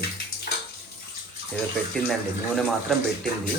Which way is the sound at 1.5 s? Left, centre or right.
Centre.